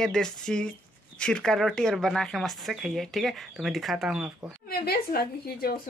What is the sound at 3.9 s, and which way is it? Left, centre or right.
Speech, centre.